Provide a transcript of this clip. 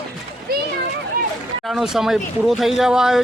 નો સમય પૂરો થઈ જવા આવ્યો.